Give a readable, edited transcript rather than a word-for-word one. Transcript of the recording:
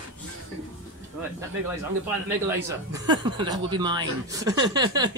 Right, that Megalaser. I'm going to buy that Megalaser. That will be mine.